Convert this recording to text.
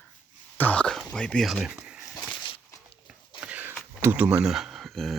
Так, побігли. Тут у мене.